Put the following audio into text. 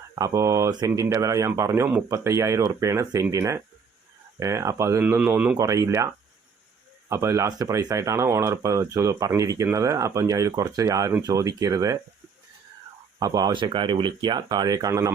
അപ്പോൾ സെൻറ്റിന്റെ വില ഞാൻ പറഞ്ഞു, 35,000 ഉറുപ്പ്യാണ് സെൻറ്റിന്. അപ്പോൾ അതിൽ നിന്നൊന്നും കുറയില്ല. അപ്പോൾ ലാസ്റ്റ് പ്രൈസായിട്ടാണ് ഓണർ പറഞ്ഞിരിക്കുന്നത്. അപ്പം ഞാൻ ഇതിൽ കുറച്ച് ആരും ചോദിക്കരുത്. അപ്പോൾ ആവശ്യക്കാർ വിളിക്കുക. താഴെ കാണുന്ന.